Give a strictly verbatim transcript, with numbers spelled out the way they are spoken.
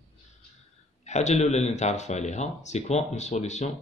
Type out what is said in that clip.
الحاجة الأولى اللي نتعرفوا عليها, c'est quoi une solution.